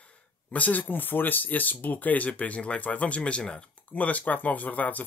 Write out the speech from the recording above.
Mas seja como for, esses bloqueios de apegos intelectuais, vamos imaginar, uma das quatro nobres verdades.